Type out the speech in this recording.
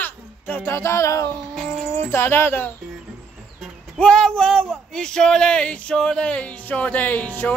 Ва, ва, ва. Ишора, ишора, ишора, ишора.